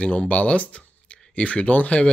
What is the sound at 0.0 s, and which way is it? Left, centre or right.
Speech, left.